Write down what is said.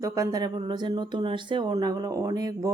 দোকানদারে বললো যে নতুন আসছে, ওড়নাগুলো অনেক বড়।